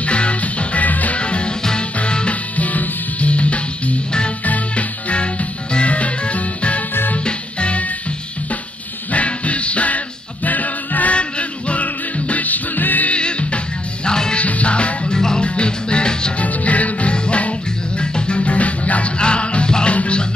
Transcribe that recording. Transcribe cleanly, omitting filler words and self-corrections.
Make this land a better land than the world in which we live. Now is the time for all good men to get together with one another. We got to honor problems and